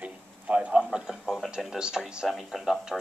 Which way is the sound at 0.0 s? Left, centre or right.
Right.